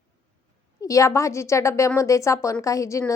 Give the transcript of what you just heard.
या भाजीच्या डब्यामध्येच आपण काही जिन्नस.